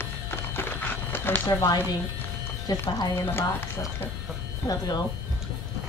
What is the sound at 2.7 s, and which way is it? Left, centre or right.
Speech, left.